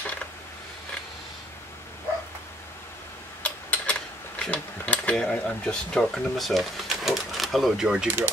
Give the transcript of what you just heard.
Okay, I'm just talking to myself. Oh, hello, Georgie girl.